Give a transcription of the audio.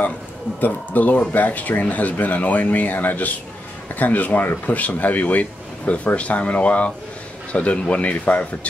The lower back strain has been annoying me, and I kind of just wanted to push some heavy weight for the first time in a while. So I did 185 for